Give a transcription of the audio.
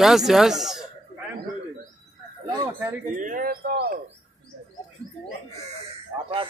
Yes, yes.